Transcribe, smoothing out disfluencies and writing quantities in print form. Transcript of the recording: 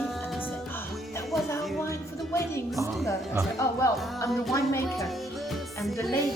And they said, "Oh, that was our wine for the wedding, remember?" I said, "Oh, well, I'm the winemaker." And the lady